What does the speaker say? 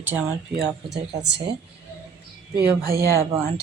আমার প্রিয় আপুদের কাছে, প্রিয় ভাইয়া এবং আন্টি।